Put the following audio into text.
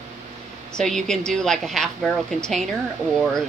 So you can do like a half barrel container or